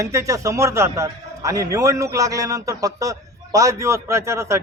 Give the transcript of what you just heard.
जनतेच्या समोर जातात आणि निवडणूक लागल्यानंतर फक्त 5 दिवस प्रचारासाठी.